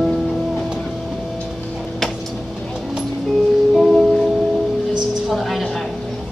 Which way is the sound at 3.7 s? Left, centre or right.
Centre.